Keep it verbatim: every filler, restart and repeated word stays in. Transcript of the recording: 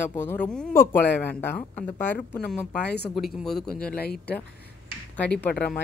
போதும், ரொம்ப குழைய வேண்டாம். அந்த பருப்பு நம்ம பாயசம் குடிக்கும்போது கொஞ்சம் லைட்டாக கடிப்படுற மாதிரி.